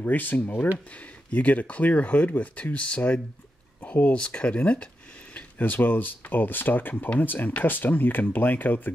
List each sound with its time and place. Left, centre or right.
0.0 s speech: left
5.3 s speech: left